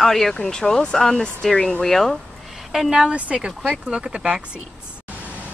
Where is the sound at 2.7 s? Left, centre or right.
Centre.